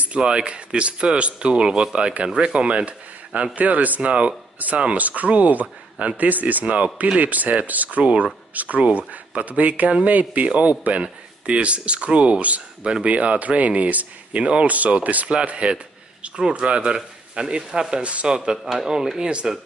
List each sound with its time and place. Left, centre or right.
0.2 s speech: right
3.5 s speech: right
4.1 s speech: right
4.6 s speech: right
8.0 s speech: right
18.0 s speech: right
18.3 s speech: right
18.6 s speech: centre
18.9 s speech: centre